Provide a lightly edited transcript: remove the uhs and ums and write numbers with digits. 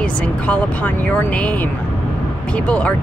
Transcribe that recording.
And call upon your name. People are